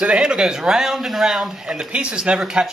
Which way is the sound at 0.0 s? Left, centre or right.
Centre.